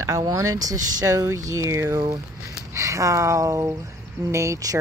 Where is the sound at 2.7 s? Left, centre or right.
Right.